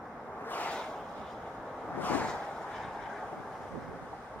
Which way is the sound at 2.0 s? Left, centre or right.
Left.